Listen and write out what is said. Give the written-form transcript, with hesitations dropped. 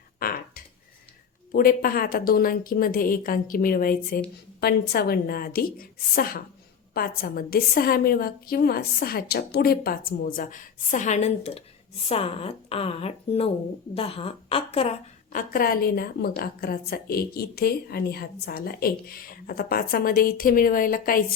8. पुढे पहा, आता दोन अंकीमध्ये एक अंकी मिळवायचे. 55 अधिक 6. पाचामध्ये 6 मिळवा किंवा 6च्या पुढे 5 मोजा. 6 नंतर 7, 8, 9, 10, 11. 11 आले ना, मग 11चा 1 इथे आणि हातचा आला 1. आता पाचामध्ये इथे मिळवायला काहीच.